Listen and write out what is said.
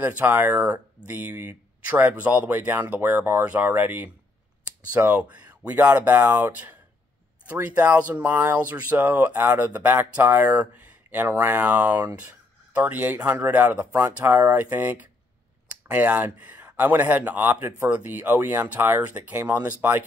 The tire, the tread was all the way down to the wear bars already. So we got about 3,000 miles or so out of the back tire and around 3,800 out of the front tire, I think. And I went ahead and opted for the OEM tires that came on this bike.